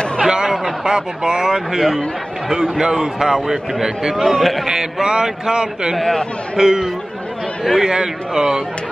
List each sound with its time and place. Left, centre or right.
0.2 s a man's voice: centre
2.8 s a man's voice: centre
4.9 s a man's voice: centre
5.9 s speech: centre
6.5 s a man's voice: centre